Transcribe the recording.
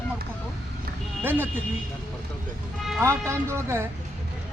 ಮಾಡಿಕೊಂಡು ಬೆನ್ನತ್ತಿದ್ವಿ. ಆ ಟೈಮ್ದೊಳಗೆ.